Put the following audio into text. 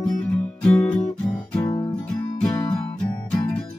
(no speech)